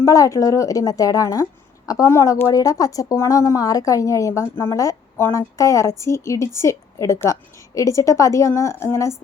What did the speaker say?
സിമ്പിളായിട്ടുള്ളൊരു മെത്തേഡാണ്. അപ്പോൾ മുളക് പൊടിയുടെ പച്ചപ്പ് മണം ഒന്ന് മാറിക്കഴിഞ്ഞ് കഴിയുമ്പം നമ്മൾ ഉണക്ക ഇറച്ചി ഇടിച്ച് എടുക്കുക. ഇടിച്ചിട്ട് പതിയെ ഒന്ന് ഇങ്ങനെ.